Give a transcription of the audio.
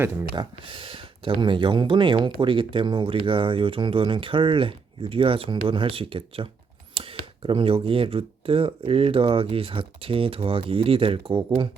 됩니다. 자, 그러면 0분의 0꼴이기 때문에 우리가 요 정도는 켤레, 유리화 정도는 할 수 있겠죠. 그러면 여기에 루트 1 더하기 4t 더하기 1이 될 거고.